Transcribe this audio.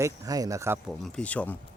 ล็กให้นะครับผมพี่ชม